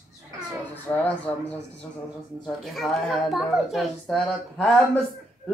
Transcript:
13, 14, 15, 16, 17, 18, 19, 20, 21, 22, 23, 24, 25።